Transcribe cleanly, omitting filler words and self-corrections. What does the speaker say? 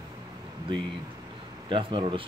The death metal.